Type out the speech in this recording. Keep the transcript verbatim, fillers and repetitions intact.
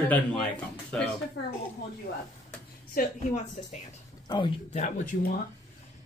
Doesn't like them, so. Christopher will hold you up. So he wants to stand. Oh, is that what you want?